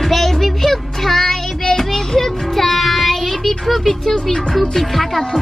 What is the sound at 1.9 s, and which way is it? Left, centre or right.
Child singing, centre.